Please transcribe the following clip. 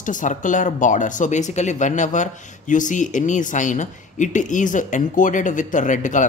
Circular border. So basically whenever you see any sign, it is encoded with red color.